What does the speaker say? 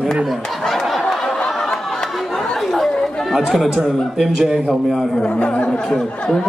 Internet. I'm just going to turn MJ, help me out here. I'm not having a kid.